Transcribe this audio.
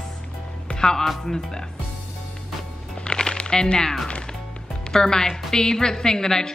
How awesome is this? And now, for my favorite thing that I